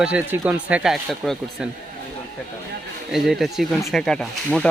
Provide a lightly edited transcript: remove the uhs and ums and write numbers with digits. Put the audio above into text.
পাশে চিকন সেকা একটা ক্রয় করছেন। এই যে এটা চিকন সেকাটা মোটা।